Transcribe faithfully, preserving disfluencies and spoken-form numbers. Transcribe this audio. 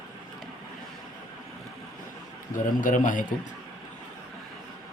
गरम गरम आहे खूप.